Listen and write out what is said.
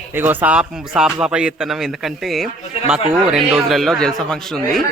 ఇగో సాప్ సాప్ సాప్ చేస్తున్నాం, ఎందుకంటే మాకు 2 రోజులలో జల్సా ఫంక్షన్ ఉంది.